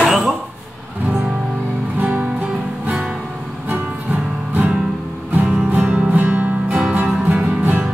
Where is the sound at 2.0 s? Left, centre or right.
Right.